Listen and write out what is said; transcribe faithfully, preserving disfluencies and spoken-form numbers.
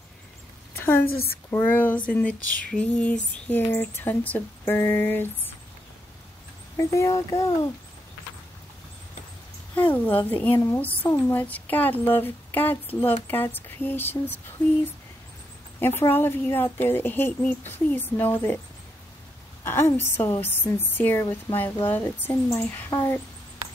Tons of squirrels in the trees here, tons of birds. Where'd they all go? I love the animals so much. God love, God's love, God's creations, please. And for all of you out there that hate me, please know that I'm so sincere with my love. It's in my heart.